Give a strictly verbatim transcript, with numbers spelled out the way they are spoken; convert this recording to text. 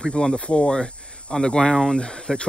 People on the floor, on the ground, they're